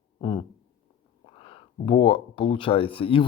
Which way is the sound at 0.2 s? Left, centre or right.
Centre.